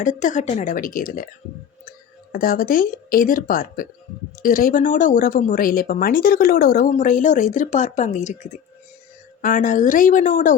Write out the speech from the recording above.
அடுத்த கட்ட நடவடிக்கை இதில், அதாவது எதிர்பார்ப்பு. இறைவனோட உறவு முறையில், இப்போ மனிதர்களோட உறவு முறையில் ஒரு எதிர்பார்ப்பு அங்கே இருக்குது. ஆனால் இறைவனோட